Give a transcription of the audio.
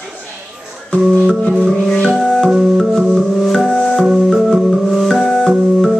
(no speech)